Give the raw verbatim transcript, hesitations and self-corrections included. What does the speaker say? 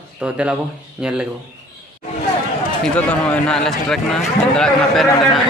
ᱛᱚ ᱫᱮᱞᱟ ᱵᱚ ᱧᱮᱞ ᱞᱮᱜᱮ ᱵᱚ। ᱱᱤᱛᱚᱜ ᱫᱚ ᱱᱚᱜᱼᱚᱭ ᱱᱟᱦᱟᱜ ᱞᱮ ᱥᱮᱴᱮᱨ ᱠᱟᱱᱟ, ᱧᱮᱞ ᱫᱟᱲᱮᱭᱟᱜ ᱠᱟᱱᱟ ᱯᱮ ᱱᱚᱰᱮ ᱱᱟᱦᱟᱜ।